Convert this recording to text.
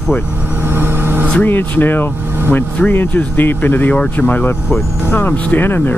Foot. 3-inch nail went 3 inches deep into the arch of my left foot. I'm standing there.